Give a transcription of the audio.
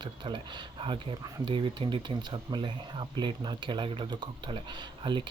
ಇರ್ತಾಳೆ. ಹಾಗೆ ದೇವಿ ತಿಂಡಿ ತಿನ್ಸಾದ್ಮೇಲೆ ಆ ಪ್ಲೇಟ್ನ ಕೆಳಗಿಡೋದಕ್ಕೆ ಹೋಗ್ತಾಳೆ. ಅಲ್ಲಿ.